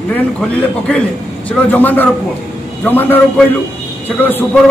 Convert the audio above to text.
Drain ଖୋଲିଲେ ପକେଇଲେ, ସେ କହିଲେ ଜମାଦାର କୁହ। ଜମାଦାରକୁ କହିଲୁ, ସେ କହିଲେ ସୁପର।